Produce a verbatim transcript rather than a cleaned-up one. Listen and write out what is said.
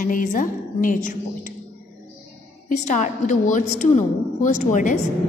And he is a nature poet. We start with the words to know. First word is